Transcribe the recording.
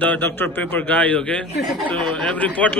The Dr. Pepper guy, okay? So every potluck.